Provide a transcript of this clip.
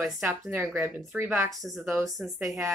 I stopped in there and grabbed him 3 boxes of those since they had.